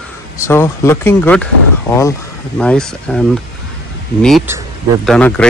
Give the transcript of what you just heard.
So looking good, all nice and neat. They've done a great